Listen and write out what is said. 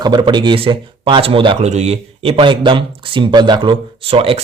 ખબર પડી ગઈ હશે. પાંચમો દાખલો જોઈએ. એ પણ એકદમ સિમ્પલ દાખલો. 100 એક્સ.